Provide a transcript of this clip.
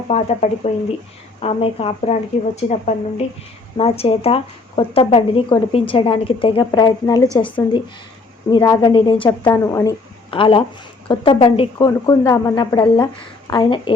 పాత పడిపోయింది. ఆమె కాపురానికి వచ్చినప్పటి నుండి నా చేత కొత్త బండిని కొనిపించడానికి తెగ ప్రయత్నాలు చేస్తుంది. మీరాగండి, నేను చెప్తాను అని. అలా కొత్త బండి కొనుక్కుందామన్నప్పుడల్లా ఆయన.